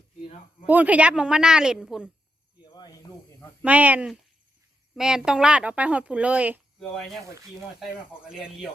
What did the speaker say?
ดีเนาะ พูนขยับมองมาหน้าเล่นพุ่น เดี๋ยวว่าให้ลูกเห็นเนาะ แมนแมนต้องลาดออกไปฮอดพุ่นเลย เพื่อไว้เนี่ยกว่าขี่มอเตอร์ไซค์มันขอกระเรียนเลี้ยว